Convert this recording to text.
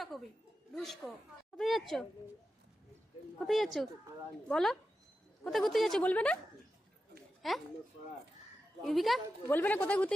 কবি ঢুসকো। কোথায় যাচ্ছ? কোথায় যাচ্ছ বলো? কোথায় ঘুরতে যাচ্ছ বলবে না? হ্যাঁ ইউবিকা, বলবে না কোথায় ঘুরতে?